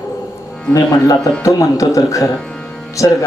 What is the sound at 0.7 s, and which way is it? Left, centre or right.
A man's voice, left.